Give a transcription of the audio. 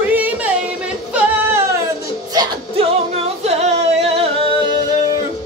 Aiming for the top, don't go higher.